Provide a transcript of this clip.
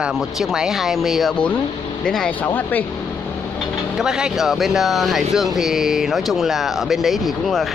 Một chiếc máy 24 đến 26 HP. Các bác khách ở bên Hải Dương thì nói chung là ở bên đấy thì cũng là.